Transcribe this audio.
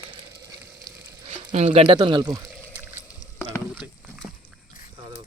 గంటతో కలుపు. ఉడుకుతాయి.